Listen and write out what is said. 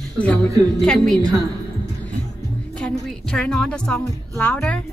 ตอนคืนนี้ก็มีค่ะ Can we turn on the song louder?